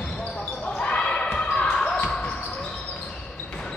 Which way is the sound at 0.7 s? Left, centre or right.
Centre.